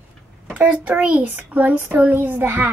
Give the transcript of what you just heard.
There's three. One still needs to hatch.